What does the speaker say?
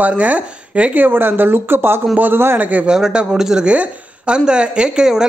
பாருங்க, ஏகேவோட அந்த லுக்கை பார்க்கும்போது தான் எனக்கு ஃபேவரட்டாக பிடிச்சிருக்கு. அந்த ஏகேவோட.